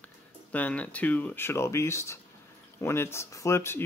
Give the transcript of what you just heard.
Then 2 Shaddoll Beast. When it's flipped, you